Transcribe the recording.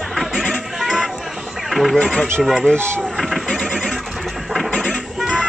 A little bit of cops and robbers.